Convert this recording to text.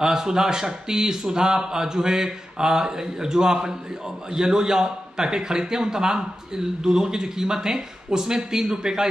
सुधा शक्ति, सुधा जो है जो आप येलो या पैकेट खरीदते हैं, उन तमाम दूधों की जो कीमत है उसमें 3 रुपये का।